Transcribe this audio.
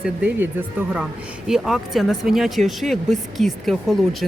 9 за 100 грам. І акція на свинячий ошийок без кістки охолоджений.